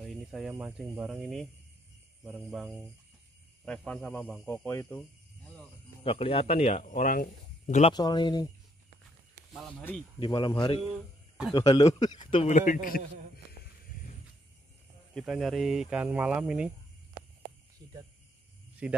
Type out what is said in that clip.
Ini saya mancing bareng ini, bareng Bang Revan sama Bang Koko itu. Gak kelihatan ya, orang gelap soalnya ini. Malam hari. Di malam hari. Itu halo, ketemu lagi. Kita nyari ikan malam ini. Sidat.